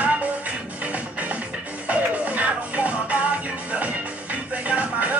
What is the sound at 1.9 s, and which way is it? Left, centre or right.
Music, right.